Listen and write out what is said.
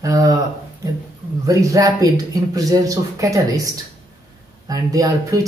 very rapid in presence of catalyst, and they are put